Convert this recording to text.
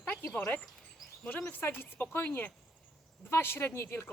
Taki worek możemy wsadzić spokojnie dwa średniej wielkości.